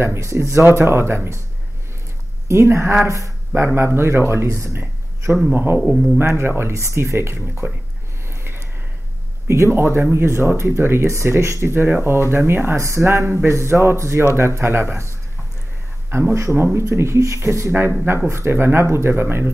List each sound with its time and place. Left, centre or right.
0.0 s speech: right
2.4 s speech: right
3.1 s speech: right
3.5 s speech: right
5.5 s speech: right
5.8 s speech: centre
6.1 s speech: right
9.5 s speech: right
16.1 s speech: right